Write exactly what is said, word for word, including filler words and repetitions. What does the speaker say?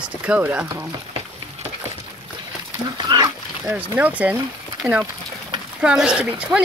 Dakota. Oh. There's Milton, you know, promised to be twenty.